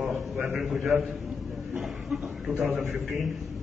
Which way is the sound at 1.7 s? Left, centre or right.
Centre.